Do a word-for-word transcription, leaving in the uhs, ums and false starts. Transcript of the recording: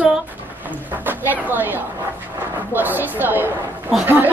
예뻐요. 멋있어요.